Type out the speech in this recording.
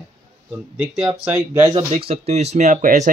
तो देखते हैं आप सही गाइस, आप देख सकते हो इसमें आपको ऐसा।